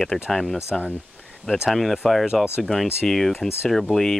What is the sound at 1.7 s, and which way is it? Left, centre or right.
Speech, centre.